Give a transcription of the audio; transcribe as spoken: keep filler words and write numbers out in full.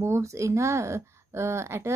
Moves in a uh, at a.